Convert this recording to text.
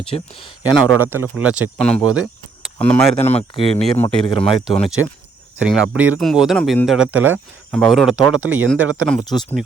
ஏன்னா அவரோட இடத்துல ஃபுல்லாக செக் பண்ணும்போது அந்த மாதிரி தான் நமக்கு நீர் மட்டம் இருக்கிற மாதிரி தோணுச்சு. சரிங்களா? அப்படி இருக்கும்போது நம்ம இந்த இடத்துல நம்ம அவரோட தோட்டத்தில் எந்த இடத்த நம்ம சூஸ் பண்ணி.